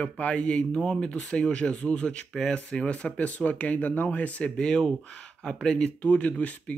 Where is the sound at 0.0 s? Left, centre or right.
Left.